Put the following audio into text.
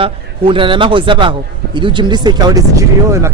Hundra na mahoza pvaho, ili ujimlise ikao nde zidjiriyo.